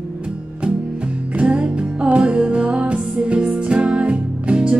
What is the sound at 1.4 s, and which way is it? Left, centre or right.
Music, right.